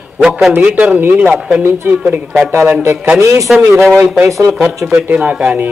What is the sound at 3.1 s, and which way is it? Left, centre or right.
A man's voice, right.